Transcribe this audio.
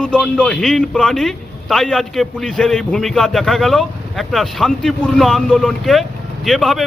মেরুদণ্ডহীন প্রাণী। তাই আজকে পুলিশের এই ভূমিকা দেখা গেল। একটা শান্তিপূর্ণ আন্দোলনকে যেভাবে।